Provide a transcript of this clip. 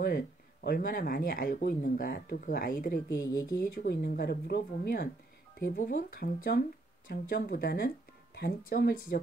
얼마나 많이 알고 있는가, 또 그 아이들에게 얘기해주고 있는가를 물어보면 대부분 강점, 장점보다는 단점을 지적.